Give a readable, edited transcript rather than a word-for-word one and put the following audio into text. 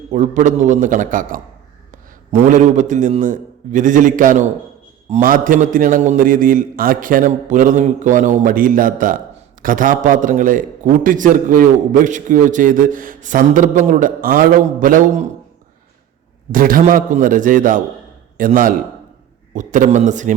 ഉൾപ്പെടുന്നുവെന്ന് കണക്കാക്കാം. മൂലരൂപത്തിൽ നിന്ന് വ്യതിചലിക്കാനോ മാധ്യമത്തിനിണങ്ങുന്ന രീതിയിൽ ആഖ്യാനം പുനർനിർമ്മിക്കുവാനോ മടിയില്ലാത്ത, കഥാപാത്രങ്ങളെ കൂട്ടിച്ചേർക്കുകയോ ഉപേക്ഷിക്കുകയോ ചെയ്ത് സന്ദർഭങ്ങളുടെ ആഴവും ബലവും ദൃഢമാക്കുന്ന രചയിതാവ്. എന്നാൽ ഉത്തരം എന്ന സിനിമ.